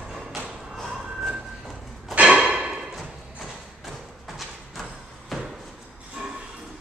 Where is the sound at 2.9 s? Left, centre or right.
Centre.